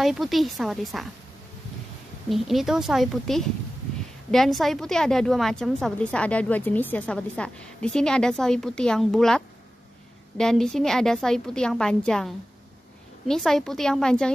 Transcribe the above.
Sawi putih sahabat Lisa. Nih, ini tuh sawi putih. Dan sawi putih ada dua macam sahabat Lisa, ada dua jenis ya sahabat Lisa. Di sini ada sawi putih yang bulat dan di sini ada sawi putih yang panjang. Ini sawi putih yang panjang.